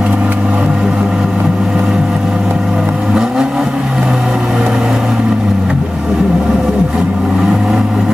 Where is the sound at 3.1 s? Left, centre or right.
Centre.